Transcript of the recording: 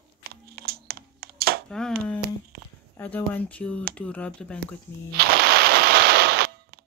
Bye. I don't want you to rob the bank with me.